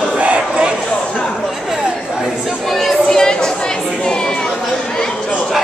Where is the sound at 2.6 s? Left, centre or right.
Centre.